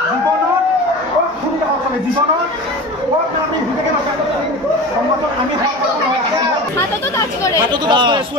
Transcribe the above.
জীৱনত শুনি থাকক চবে, জীৱনত আমি সংগঠন আমি হাততো টাচ কৰে। হাততো টাচ কৰে।